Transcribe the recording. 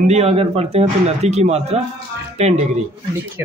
हिंदी अगर पढ़ते हैं तो नति की मात्रा 10 डिग्री।